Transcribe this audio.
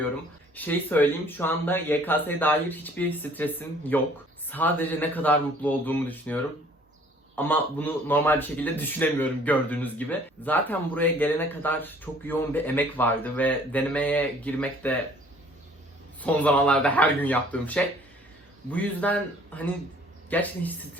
Şey söyleyeyim, şu anda YKS'ye dair hiçbir stresim yok. Sadece ne kadar mutlu olduğumu düşünüyorum. Ama bunu normal bir şekilde düşünemiyorum gördüğünüz gibi. Zaten buraya gelene kadar çok yoğun bir emek vardı ve denemeye girmek de son zamanlarda her gün yaptığım şey. Bu yüzden hani gerçekten hiç